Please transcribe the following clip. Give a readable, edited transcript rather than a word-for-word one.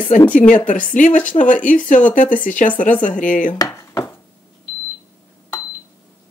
Сантиметр сливочного, и все вот это сейчас разогрею.